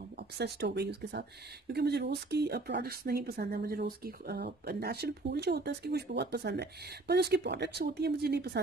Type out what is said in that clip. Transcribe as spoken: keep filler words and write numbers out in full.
Obsessed हो गई उसके साथ, क्योंकि मुझे रोज़ की प्रोडक्ट्स नहीं पसंद है। मुझे रोज़ की नेचुरल फूल जो होता है उसकी खुशबू बहुत पसंद है, पर उसकी प्रोडक्ट्स होती हैं मुझे नहीं पसंद।